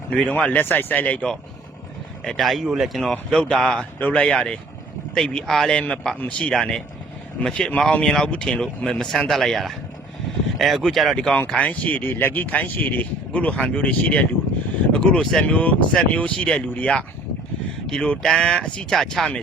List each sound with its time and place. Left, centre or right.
0.1 s speech: centre
2.2 s speech: centre
3.0 s speech: centre
3.9 s speech: left; by 11.2 s centre
11.5 s speech: left
17.8 s speech: centre